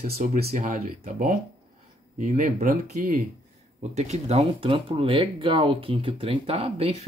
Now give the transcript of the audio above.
Sobre esse rádio aí, tá bom? E lembrando que vou ter que dar um trampo legal aqui, que o trem tá bem.